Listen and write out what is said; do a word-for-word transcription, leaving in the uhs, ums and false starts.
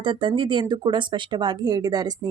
ತಂದಿದೆ ಎಂದು ಕೂಡ ಸ್ಪಷ್ಟವಾಗಿ ಹೇಳಿದ್ದಾರೆ ಸ್ನೇಹಿತರೆ.